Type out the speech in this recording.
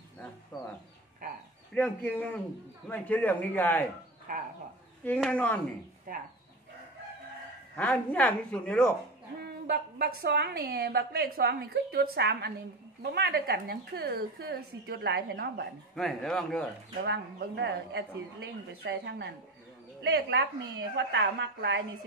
นะ ก็ว่า ค่ะ เรื่องจริงมันไม่ใช่เรื่องนิยาย ค่ะพ่อ จริงแน่นอนนี่ จ้ะ หายากที่สุดในโลก บักสองนี่ บักเลขสองนี่คือจุดสามอันนี้บ่มาด้วยกันหยัง คือสิจุดหลายแท้เนาะบัดนี้ ไม่ ระวังเด้อ ระวังเบิ่งเด้อ แอดสิเล็งไปใส่ทางนั้น เลขหลักนี่พ่อตามักหลายนี่สิ